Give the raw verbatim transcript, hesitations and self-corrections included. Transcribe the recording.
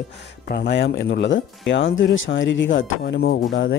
പ്രാണായാമം എന്നുള്ളത്. യാതൊരു ശാരീരിക അധ്വാനമോ കൂടാതെ.